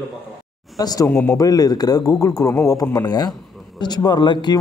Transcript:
பார்க்கலாம். ஃபஸ்ட் உங்கள் மொபைலில் இருக்கிற கூகுள் குரோமை ஓப்பன் பண்ணுங்கள். சர்ச் பாரில்.